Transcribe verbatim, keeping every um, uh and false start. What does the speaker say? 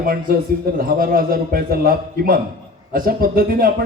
माणसं असतील तर दहा बारा हजार रुपयाचा लाभ किमान, अशा पद्धतीने आपण.